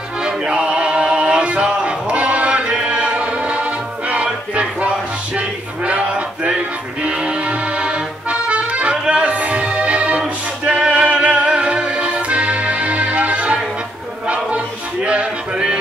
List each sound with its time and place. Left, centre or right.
0.2 s music: centre
14.2 s a sound: right
15.0 s male singing: centre